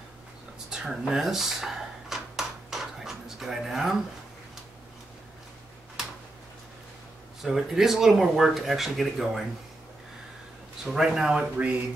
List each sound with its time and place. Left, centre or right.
0.7 s a sound: centre
7.4 s speech: centre
10.9 s speech: centre
11.5 s speech: centre